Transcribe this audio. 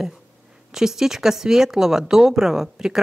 Частичка светлого, доброго, прекрасного.